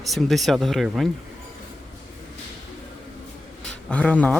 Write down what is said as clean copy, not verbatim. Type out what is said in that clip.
70 гривень. Гранат.